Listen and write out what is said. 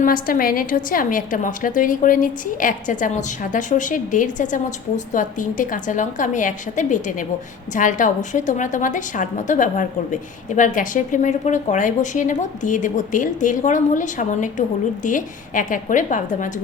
মাছটা ম্যারিনেট হচ্ছে, আমি একটা মশলা তৈরি করে নিচ্ছি। 1 চা চামচ সাদা সর্ষে, 1.5 চা চামচ পোস্ত আর 3টে কাঁচা লঙ্কা আমি একসাথে বেটে নেব। ঝালটা অবশ্যই তোমরা তোমাদের স্বাদ মতো ব্যবহার করবে। এবার গ্যাসের ফ্লেমের উপরে কড়াই বসিয়ে নেব, দিয়ে দেবো তেল। তেল গরম হলে সামান্য একটু হলুদ দিয়ে এক এক করে পাবদা মাছগুলো।